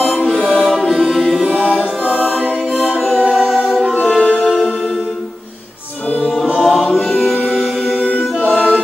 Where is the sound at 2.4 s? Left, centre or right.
Right.